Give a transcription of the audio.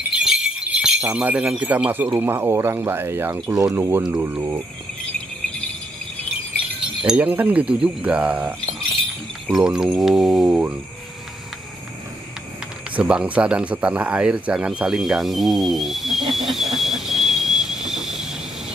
Sama dengan kita masuk rumah orang, Mbak Eyang, kulo nuwun dulu. Eyang kan gitu juga. Kulo nuwun. Sebangsa dan setanah air jangan saling ganggu.